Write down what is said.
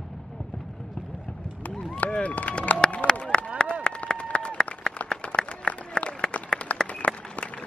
10.